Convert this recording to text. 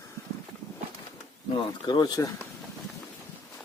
Ну, от, короче.